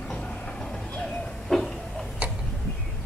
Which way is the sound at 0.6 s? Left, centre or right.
Centre.